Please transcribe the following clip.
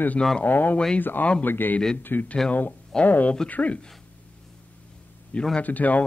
Is not always obligated to tell all the truth. You don't have to tell.